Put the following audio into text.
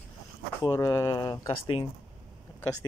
For casting.